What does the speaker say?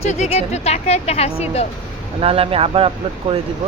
দিকে একটু তাকায় একটা হাসি দাও। নাহলে আমি আবার আপলোড করে দিব।